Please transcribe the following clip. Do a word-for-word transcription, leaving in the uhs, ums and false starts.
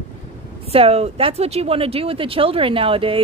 So that's what you want to do with the children nowadays.